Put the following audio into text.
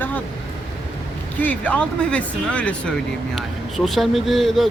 Daha keyifli. Aldım hevesimi, öyle söyleyeyim yani. Sosyal medyada.